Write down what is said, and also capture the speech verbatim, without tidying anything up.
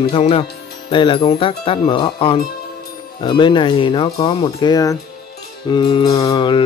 Không đâu. Đây là công tắc tắt mở off on. Ở bên này thì nó có một cái uh,